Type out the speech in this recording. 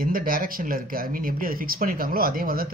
எந்த டைரக்ஷனில் இருக்குது, ஐ மீன் எப்படி அதை ஃபிக்ஸ் பண்ணியிருக்காங்களோ அதே மாதிரி தான்.